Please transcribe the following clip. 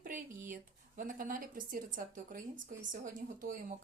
Привіт! Ви на каналі Прості рецепти української. Сьогодні готуємо